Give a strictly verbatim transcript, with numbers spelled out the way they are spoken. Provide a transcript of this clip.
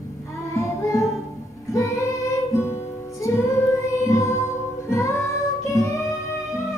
I will cling to the old rugged.